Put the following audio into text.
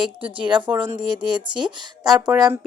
একটু জিরা ফোড়ন দিয়ে দিয়েছি। তারপরে আমি